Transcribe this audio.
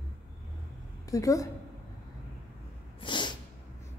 ठीक है।